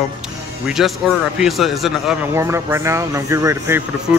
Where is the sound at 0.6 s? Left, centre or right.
Centre.